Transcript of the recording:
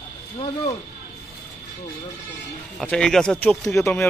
আচ্ছা, এই গাছের চোখ থেকে তো আমি।